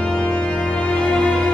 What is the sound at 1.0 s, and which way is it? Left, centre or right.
Music, left.